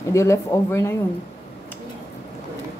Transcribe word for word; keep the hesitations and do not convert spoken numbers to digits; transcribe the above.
Hindi leftover na yun.